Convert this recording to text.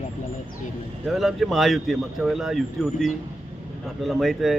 आपल्याला हे मिळेल. त्यावेळेला आमची महायुती आहे. मागच्या वेळेला युती होती, आपल्याला माहीत आहे.